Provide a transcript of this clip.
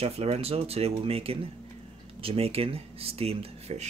Chef Lorenzo. Today we're making Jamaican steamed fish.